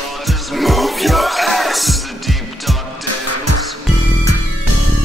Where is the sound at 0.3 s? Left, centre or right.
Centre.